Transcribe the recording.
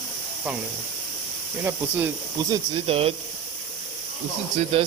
放了，因为那不是值得。